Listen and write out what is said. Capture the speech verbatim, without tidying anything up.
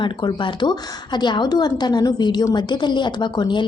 ಮಾಡ್ಕೊಳ್ಬಾರ್ದು. ಅದು ಯಾವುದು ಅಂತ ನಾನು ವಿಡಿಯೋ ಮಧ್ಯದಲ್ಲಿ ಅಥವಾ ಕೊನೆಯಲ್ಲಿ.